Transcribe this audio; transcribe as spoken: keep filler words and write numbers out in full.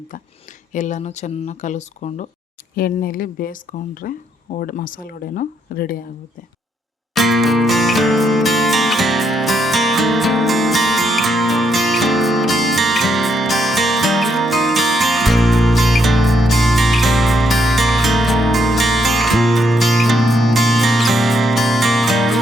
ಅಂತ ಎಲ್ಲನೂ ಚೆನ್ನಾಗಿ ಕಲಿಸ್ಕೊಂಡು ಎಣ್ಣೆಯಲ್ಲಿ ಬೇಯಿಸ್ಕೊಂಡ್ರೆ ವಡೆ ಮಸಾಲೆ ವಡೆನೂ ರೆಡಿ ಆಗುತ್ತೆ.